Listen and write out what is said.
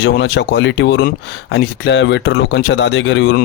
जेवणाच्या क्वालिटीवरून आणि तिथल्या वेटर लोकांच्या दादेगिरीवरून.